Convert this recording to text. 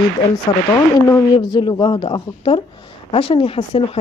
السرطان انهم يبذلوا جهد أكتر عشان يحسنوا.